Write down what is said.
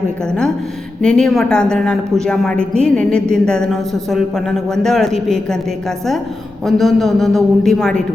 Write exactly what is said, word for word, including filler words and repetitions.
ಬೇಕು ಅದನ್ನು ನೆನೆ ಮಠ ಅಂದ್ರೆ ನಾನು ಪೂಜೆ ಮಾಡಿದ್ನಿ. ನೆನೆದಿಂದ ಅದನ್ನು ಸ್ವಲ್ಪ ನನಗೆ ಒಂದೇ ಅಳತಿ ಬೇಕಂತ ಕಾಸ ಒಂದೊಂದು ಒಂದೊಂದು ಉಂಡೆ ಮಾಡಿಟ್ಟು.